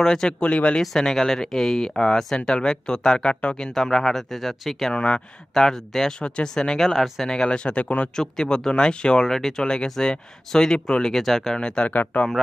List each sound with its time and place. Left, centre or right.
0.0 s speech: centre
0.4 s speech: left
0.7 s speech: centre
4.9 s speech: left
6.9 s speech: centre
7.2 s speech: centre
8.2 s speech: centre
9.3 s speech: centre
11.5 s speech: centre
11.9 s speech: left